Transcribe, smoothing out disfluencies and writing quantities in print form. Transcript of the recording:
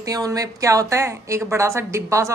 हैं उनमें क्या होता है, एक बड़ा सा डिब्बा सा।